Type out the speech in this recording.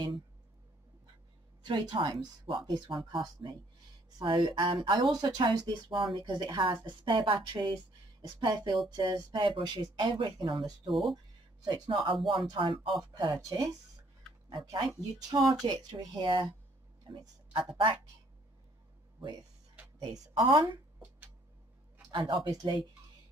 Three times what this one cost me. So I also chose this one because it has a spare batteries, a spare filters, spare brushes, everything on the store. So it's not a one-time off purchase. Okay, you charge it through here, and it's at the back with this on, and obviously